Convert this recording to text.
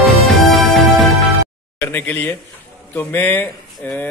करने के लिए। तो मैं।